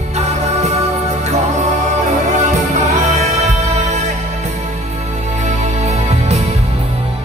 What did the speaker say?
Out of the corner of my eye.